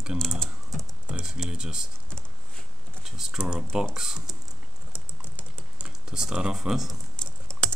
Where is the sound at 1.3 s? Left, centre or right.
Centre.